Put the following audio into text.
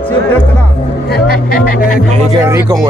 Sí, de este lado. Qué rico.